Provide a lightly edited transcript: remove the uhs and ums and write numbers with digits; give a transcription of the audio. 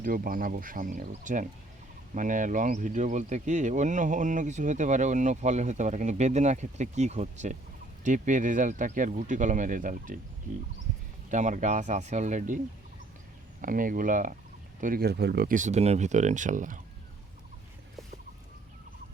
Video বানাবো সামনে, বুঝছেন? মানে লং ভিডিও বলতে কি অন্য অন্য কিছু হতে পারে, অন্য ফলে হতে পারে, কিন্তু বেদেনার ক্ষেত্রে কি হচ্ছে, টেপের রেজাল্টটা কি আর গুটি কলমের রেজাল্টটি কি। এটা আমার গাছ আছে অলরেডি, আমি এগুলা তৈরি করে ফেলবো কিছুদিনের ভিতরে ইনশাল্লাহ।